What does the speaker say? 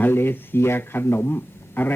มาเลเซียขนมอะไร